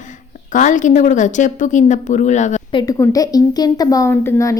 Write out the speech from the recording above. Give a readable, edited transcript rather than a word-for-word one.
కాలు కింద కూడా కాదు, చెప్పు కింద పురుగులాగా పెట్టుకుంటే ఇంకెంత బాగుంటుందో అని.